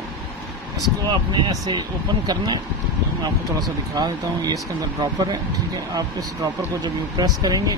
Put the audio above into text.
इसको आपने ऐसे ओपन करना है, मैं आपको थोड़ा सा दिखा देता हूँ। ये इसके अंदर ड्रॉपर है, ठीक है। आप इस ड्रॉपर को जब ये प्रेस करेंगे।